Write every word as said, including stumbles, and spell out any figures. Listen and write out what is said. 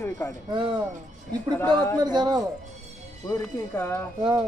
కాదు. ఆ, ఇప్పుడు ఇప్పుడే వస్తున్నారు జనాలు. ఊరికి ఇంకా. ఆ.